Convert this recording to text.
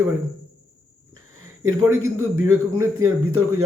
পারেন। এরপরে কিন্তু বিবেক অগ্নিহোত্রী আর বিতর্ক।